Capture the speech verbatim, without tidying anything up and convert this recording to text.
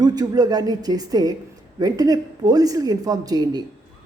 యూట్యూబ్లో కానీ చేస్తే వెంటనే పోలీసులకు ఇన్ఫామ్ చేయండి.